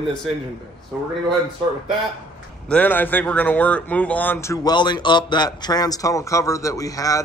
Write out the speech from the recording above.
In this engine bay. So we're gonna go ahead and start with that. Then I think we're gonna move on to welding up that trans tunnel cover that we had.